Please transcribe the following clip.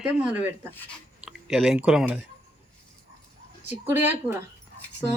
అయితే మొదలు పెడతా. ఇలా ఏం కూర మనది? చిక్కుడుగా కూర.